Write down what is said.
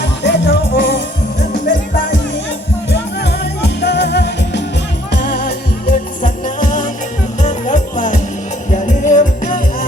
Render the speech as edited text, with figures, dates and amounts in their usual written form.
เดโน เป็นไป เป็นไง ตา เดินสักนา กับไปอย่าลืมนะ